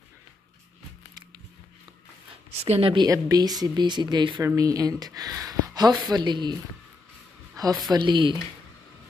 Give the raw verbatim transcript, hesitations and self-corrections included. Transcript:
It's gonna be a busy, busy day for me, and hopefully, hopefully.